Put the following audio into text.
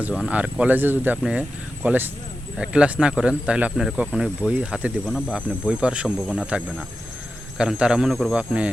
আর কলেজে যদি আপনি কলেজ ক্লাস না করেন তাহলে আপনার কখনোই বই হাতে দেব না বা আপনি বই পাওয়ার সম্ভাবনা থাকবে না, কারণ তারা মনে করবো আপনি।